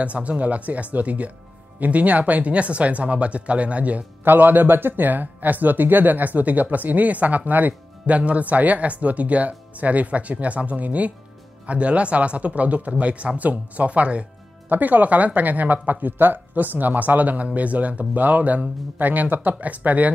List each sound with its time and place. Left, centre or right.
0.0 s speech: right
4.2 s speech: right
14.7 s speech: right